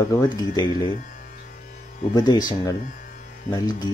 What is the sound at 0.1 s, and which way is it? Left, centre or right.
Speech, centre.